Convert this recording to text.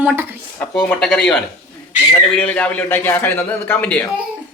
മുട്ടക്കറി. അപ്പോൾ മുട്ടക്കറിയുമാണ്. നിങ്ങളുടെ വീടുകളിൽ രാവിലെ ഉണ്ടാക്കിയ ആഹാരം തന്നെ കമന്റ് ചെയ്യണം.